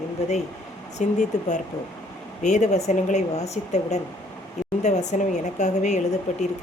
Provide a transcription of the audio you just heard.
என்பதை சிந்தித்து பார்ப்போம். வேத வசனங்களை வாசித்தவுடன் இந்த வசனம் எனக்காகவே எழுதப்பட்டிருக்கிறது.